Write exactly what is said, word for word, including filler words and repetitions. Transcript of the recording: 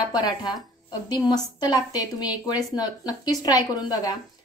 पराठा अगदी मस्त लागते, तुम्ही एक वेळेस न नक्कीच ट्राय करून बघा.